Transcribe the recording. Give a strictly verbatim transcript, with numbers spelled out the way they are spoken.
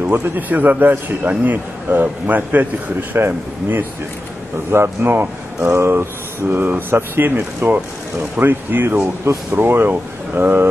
Вот эти все задачи, они, мы опять их решаем вместе, заодно с, со всеми, кто проектировал, кто строил.